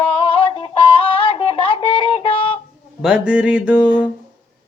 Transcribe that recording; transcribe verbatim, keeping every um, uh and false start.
ഓതി പാടി ബദറിതു. ബദറിതു.